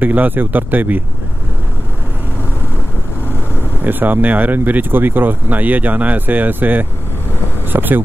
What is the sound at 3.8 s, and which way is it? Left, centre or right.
Speech, right.